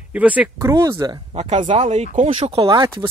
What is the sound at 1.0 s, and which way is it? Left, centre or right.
Speech, right.